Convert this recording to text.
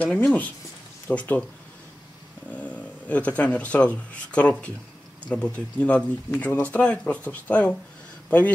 Минус то, что эта камера сразу с коробки работает. Не надо ничего настраивать, просто вставил, повесил.